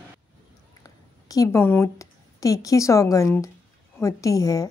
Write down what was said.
की बहुत तीखी सौगंध होती है।